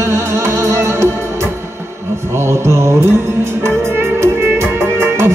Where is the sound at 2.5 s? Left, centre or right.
Right.